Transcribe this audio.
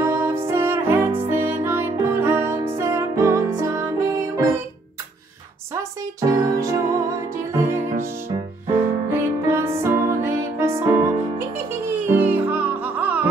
Off their heads, then I pull out their bones, ah mais oui, ça c'est toujours delish. Les poissons, hi hi hi, ha ha ha.